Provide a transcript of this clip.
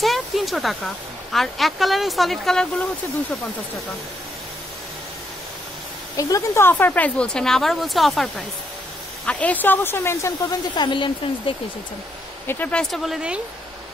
300 টাকা। আর এক কালারের সলিড কালারগুলো হচ্ছে 250 টাকা। এগুলো কিন্তু অফার প্রাইস বলছি আমি, আবারও বলছি অফার প্রাইস। আর এসে অবশ্যই মেনশন করবেন যে family and friends দেখে এসেছেন। এটার প্রাইসটা বলে দেই।